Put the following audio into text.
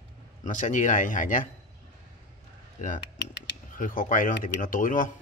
Nó sẽ như thế này anh Hải nhé. Là hơi khó quay đúng không? Tại vì nó tối đúng không?